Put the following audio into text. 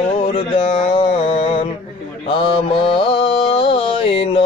গান আমায়।